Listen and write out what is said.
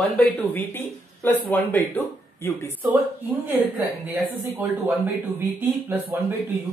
1 by 2 VT plus 1 by 2 UT. So இங்க இருக்கிற இந்த S is equal to 1 by 2 VT plus 1 by 2.